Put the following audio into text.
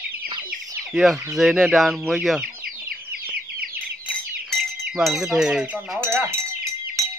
Kia, dê này đàn muối kia. Bạn có thể.